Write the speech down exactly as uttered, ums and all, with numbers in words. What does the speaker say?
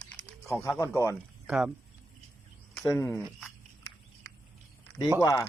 ของครั้งก่อน ครับ ๆซึ่งดีกว่า